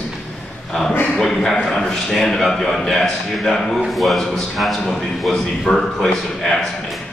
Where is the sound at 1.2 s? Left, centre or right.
Centre.